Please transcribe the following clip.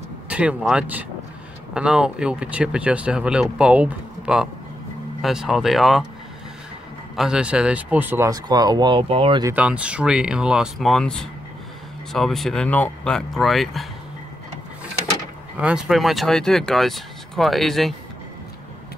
Too much. I know it will be cheaper just to have a little bulb, but that's how they are. As I said, they're supposed to last quite a while, but I already done 3 in the last month, so obviously they're not that great. That's pretty much how you do it, guys. It's quite easy.